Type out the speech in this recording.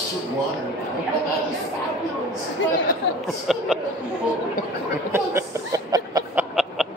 Water. Well, that is fabulous. Yes.